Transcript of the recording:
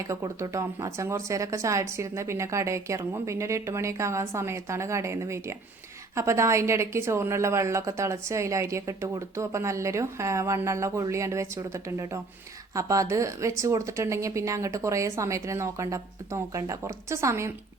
ഒക്കെ കൊടുത്തു കേട്ടോ. അച്ഛൻ കുറച്ച് നേരമൊക്കെ ചായ അടിച്ചിരുന്ന് പിന്നെ കടയ്ക്ക് ഇറങ്ങും. പിന്നെ ഒരു 8 മണിയൊക്കെ ആകാൻ സമയത്താണ് കടയിൽ നിന്ന് വരിക. അപ്പോൾ അതാ അതിന്റെ ഇടയ്ക്ക് ചോറിനുള്ള വെള്ളമൊക്കെ തിളച്ച് അതിൽ അരിയൊക്കെ ഇട്ട് കൊടുത്തു. അപ്പോൾ നല്ലൊരു വണ്ണുള്ള കൊള്ളി കണ്ട് വെച്ച് കൊടുത്തിട്ടുണ്ട് കേട്ടോ. അപ്പോൾ അത് വെച്ച് കൊടുത്തിട്ടുണ്ടെങ്കിൽ പിന്നെ അങ്ങോട്ട് കുറേ സമയത്തിന് നോക്കണ്ട, കുറച്ച് സമയം.